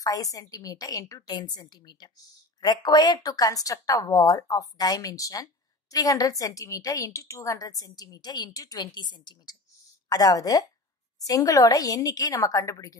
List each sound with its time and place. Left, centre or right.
0.0 s speech: left
1.3 s a woman's voice: left
8.9 s a woman's voice: left
10.0 s speech: left